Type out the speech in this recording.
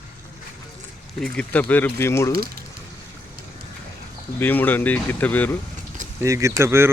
ఈ గిత్త పేరు భీముడు. భీముడు అండి ఈ గిత్త పేరు. ఈ గిత్త పేరు.